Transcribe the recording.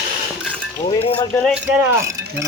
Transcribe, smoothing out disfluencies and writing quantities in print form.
Uwi rin mag-donate dyan ah.